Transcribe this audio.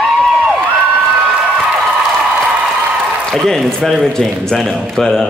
Again, it's better with James, I know, but.